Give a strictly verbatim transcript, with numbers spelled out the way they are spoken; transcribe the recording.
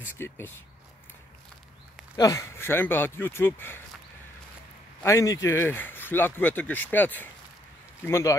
Das geht nicht. Ja, scheinbar hat YouTube einige Schlagwörter gesperrt, die man da